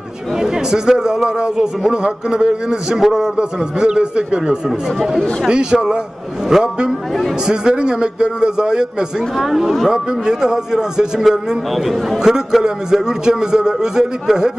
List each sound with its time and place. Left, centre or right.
0.4 s a man's voice: centre
4.6 s a man's voice: centre
5.5 s a man's voice: centre
11.2 s a man's voice: centre
12.2 s a man's voice: centre